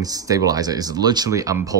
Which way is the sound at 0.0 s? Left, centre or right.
Centre.